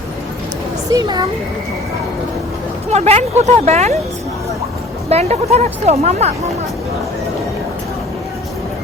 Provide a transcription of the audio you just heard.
C ma'am, তোমার band কোথায়? ব্যান্ডটা কোথায় রাখছো? মামা মামা।